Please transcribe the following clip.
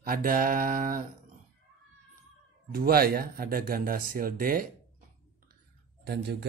Ada dua ya, ada Gandasil D dan juga